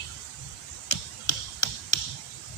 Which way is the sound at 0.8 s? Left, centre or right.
Left.